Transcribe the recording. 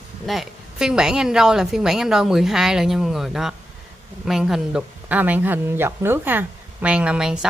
Đây, phiên bản Android là phiên bản Android 12 rồi nha mọi người đó. Màn hình đục, màn hình giọt nước ha. Màn là màn.